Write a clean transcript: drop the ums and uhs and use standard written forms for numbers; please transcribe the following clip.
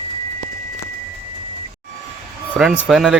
Friends, finally.